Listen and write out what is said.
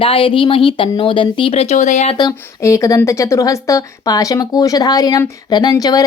धीमहि तन्नो दंती प्रचोदयात्. एकदंत चतुर्हस्त पाशमकुशधारिणं रदं च.